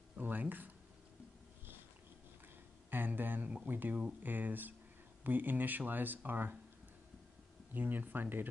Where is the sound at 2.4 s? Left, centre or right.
Right.